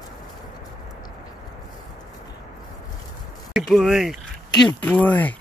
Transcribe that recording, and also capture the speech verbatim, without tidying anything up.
Good boy. Good boy.